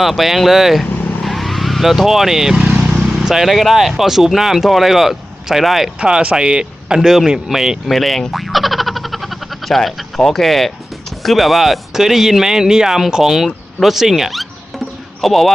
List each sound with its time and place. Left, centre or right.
0.0 s speech: centre
1.2 s vehicle: centre
2.7 s vehicle: right
3.1 s speech: centre
6.0 s speech: centre
7.9 s a sound: centre
11.2 s speech: centre